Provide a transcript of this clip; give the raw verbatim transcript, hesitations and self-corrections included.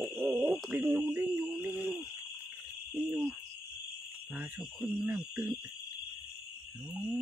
โอ้ดิ้นอยู่ดิ้นอยู่ดิ้นอยู่ ดิ้นอยู่ ปลาชอบขึ้นน้ำตื้น โอ้